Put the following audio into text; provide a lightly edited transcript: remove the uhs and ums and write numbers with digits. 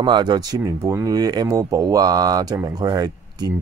咁啊就簽完本啲 MO 簿啊，證明佢係電。